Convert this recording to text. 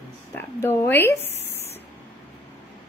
Tá, 2.